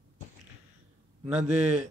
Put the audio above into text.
نه د.